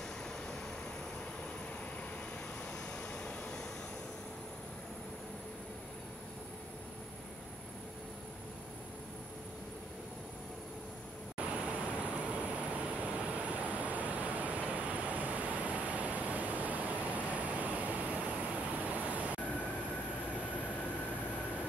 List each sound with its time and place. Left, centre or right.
3.0 s vehicle: centre
11.3 s vehicle: right
18.8 s waves: right